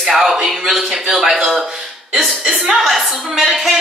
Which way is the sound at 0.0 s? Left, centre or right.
Centre.